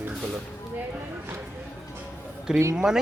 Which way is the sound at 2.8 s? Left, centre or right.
Centre.